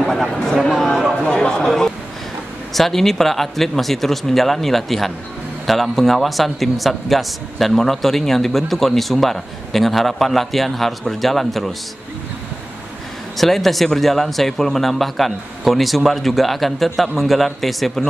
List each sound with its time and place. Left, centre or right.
0.6 s a sound: centre
1.2 s chatter: centre
2.7 s a man's voice: centre
13.4 s a man's voice: centre